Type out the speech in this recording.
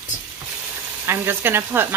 I'm just gonna put